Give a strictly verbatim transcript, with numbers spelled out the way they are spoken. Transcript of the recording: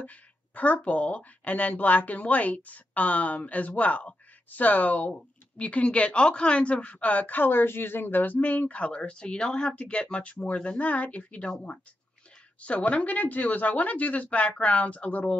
purple, and then black and white, um, as well. So you can get all kinds of, uh, colors using those main colors. So you don't have to get much more than that if you don't want. So what I'm gonna do is I wanna do this background a little.